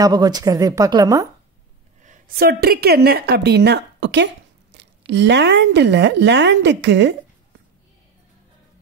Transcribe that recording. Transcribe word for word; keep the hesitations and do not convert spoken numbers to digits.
ஞாபகம் வச்சுக்கிறது பார்க்கலாமா? ஸோ ட்ரிக் என்ன அப்படின்னா, ஓகே, லேண்டில் லேண்டுக்கு.